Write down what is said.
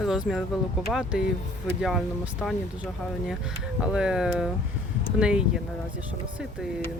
Розмір великуватий, в ідеальному стані, дуже гарні, але в неї є наразі що носити.